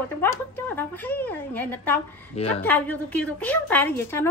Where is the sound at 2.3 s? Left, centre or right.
Centre.